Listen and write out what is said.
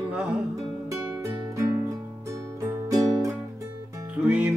Tuwing.